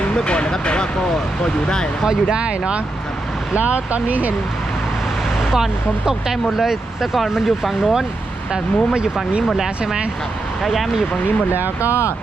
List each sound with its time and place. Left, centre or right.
0.2 s speech: left
2.3 s speech: right
5.4 s a sound: centre
6.3 s speech: centre
8.5 s speech: centre
10.6 s speech: centre